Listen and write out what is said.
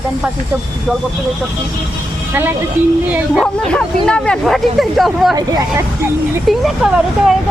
Band পার্টিতে জল ভরতে যাইতেছি। তাহলে একটা টিন দিয়ে। বন্ধুরা, বিনা ব্যান্ড পার্টিতে জল ভরে টিন একটা বাড়িতে।